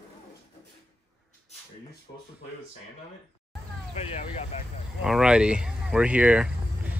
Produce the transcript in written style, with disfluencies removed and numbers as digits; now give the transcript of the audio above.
Are you supposed to play with sand on it? But yeah, we got back up. Alrighty, we're here.